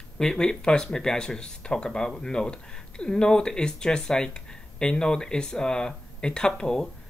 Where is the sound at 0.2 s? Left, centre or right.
Centre.